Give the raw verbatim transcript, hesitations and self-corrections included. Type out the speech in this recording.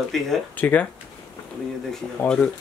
आती है, ठीक है। और ये देखिए आप, और।